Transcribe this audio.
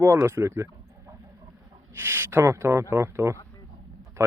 Boğarlar sürekli. Şşş, tamam tamam tamam tamam.